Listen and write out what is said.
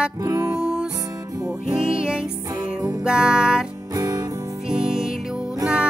Cruz morri em seu lugar. Filho na